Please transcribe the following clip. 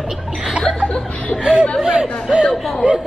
Remember that. Adobo.